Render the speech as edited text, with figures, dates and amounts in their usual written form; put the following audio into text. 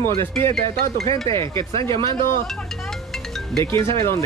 Despídete de toda tu gente que te están llamando de quién sabe dónde.